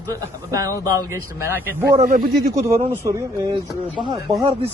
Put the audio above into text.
Ben onu dalga geçtim, merak etme. Bu arada bir dedikodu var, onu soruyorum. Bahar dizisi.